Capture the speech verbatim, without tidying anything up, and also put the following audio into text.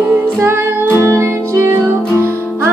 I need you.